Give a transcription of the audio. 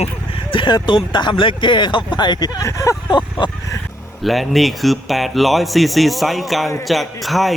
เจอตุมตามเลเก้เข้าไป และนี่คือ 800 ซีซีไซส์กลางจากค่าย